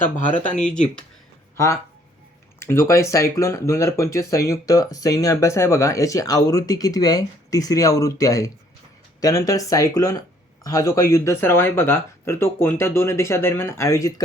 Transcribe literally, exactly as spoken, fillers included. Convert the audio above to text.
आता भारत आणि इजिप्त हा जो काही सायक्लोन दोन हजार पंचवीस संयुक्त सैन्य अभ्यास आहे बघा, याची आवृत्ती कितवी आहे? तिसरी आवृत्ती आहे. त्यानंतर सायक्लोन हा जो काही युद्ध सराव आहे बघा, तर तो कोणत्या दोन देशादरम्यान आयोजित?